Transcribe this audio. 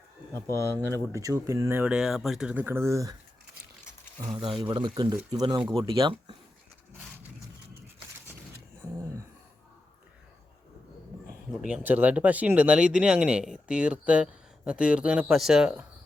അപ്പോൾ അങ്ങനെ പൊട്ടിച്ചു. പിന്നെ എവിടെയാ പഴുത്തിട്ട് നിൽക്കണത്? അതാ ഇവിടെ നിൽക്കുന്നുണ്ട്. ഇവനെ നമുക്ക് പൊട്ടിക്കാം. പൊട്ടിക്കാം. ചെറുതായിട്ട് പശയുണ്ട്, എന്നാലും ഇതിനെ അങ്ങനെ തീർത്ത് ഇങ്ങനെ പശ.